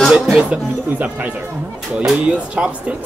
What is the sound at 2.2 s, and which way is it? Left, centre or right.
Speech, centre.